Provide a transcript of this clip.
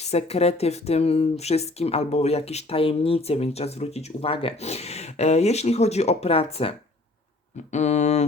Sekrety w tym wszystkim albo jakieś tajemnice, więc trzeba zwrócić uwagę. Jeśli chodzi o pracę,